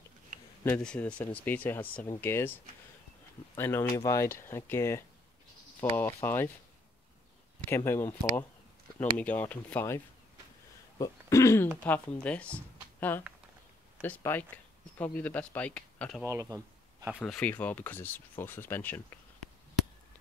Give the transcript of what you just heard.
No, this is a 7-speed, so it has 7 gears. I normally ride a gear 4 or 5. I came home on 4. Normally go out on 5. But apart from this, this bike is probably the best bike out of all of them. Apart from the 3-4 because it's full suspension.